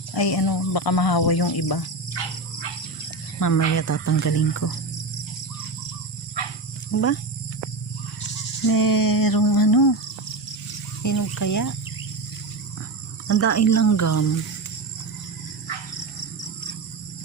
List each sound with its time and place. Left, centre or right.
0.1 s speech: left
3.4 s speech: left
6.4 s insect: left
6.9 s speech: left
8.6 s a sound: left
11.0 s speech: left
13.2 s speech: left